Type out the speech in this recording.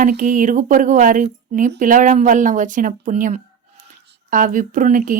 ఇరుగు పొరుగు వారిని పిలవడం వలన వచ్చిన పుణ్యం ఆ విప్రునికి.